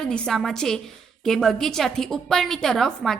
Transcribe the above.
દિશામાં છે કે બગીચાથી ઉપરની તરફ.